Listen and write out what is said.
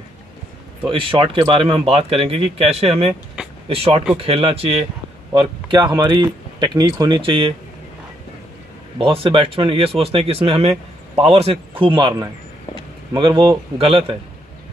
तो इस शॉट के बारे में हम बात करेंगे कि कैसे हमें इस शॉट को खेलना चाहिए और क्या हमारी टेक्निक होनी चाहिए। बहुत से बैट्समैन ये सोचते हैं कि इसमें हमें पावर से खूब मारना है, मगर वो गलत है।